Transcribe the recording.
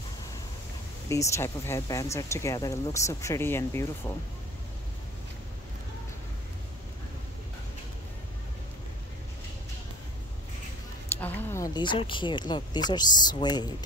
These type of headbands are together. It looks so pretty and beautiful. Ah, these are cute. Look, these are suede.